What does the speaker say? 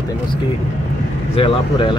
Temos que zelar por ela.